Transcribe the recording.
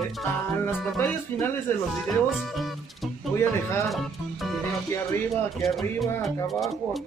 En las pantallas finales de los videos voy a dejar video aquí arriba, aquí arriba, acá abajo.